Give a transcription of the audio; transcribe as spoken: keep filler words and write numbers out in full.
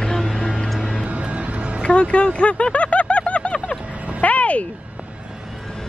Go, go, go. Hey!